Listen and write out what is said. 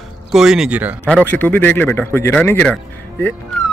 कोई नहीं गिरा। हाँ रॉक्सी तू भी देख ले बेटा, कोई गिरा नहीं गिरा। ये।